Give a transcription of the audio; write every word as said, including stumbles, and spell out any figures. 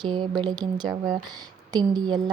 ಬೆಳಗಿನ ಜಾವ ತಿಂಡಿ ಎಲ್ಲ.